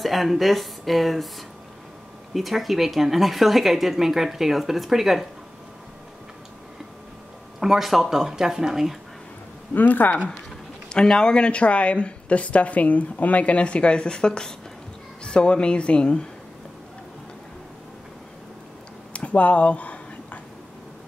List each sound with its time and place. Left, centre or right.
0.0 s speech: centre
2.3 s speech: centre
7.6 s speech: centre
9.8 s speech: left
10.9 s speech: centre
19.1 s a sound: left